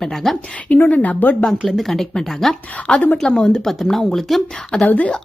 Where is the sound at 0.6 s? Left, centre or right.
Left.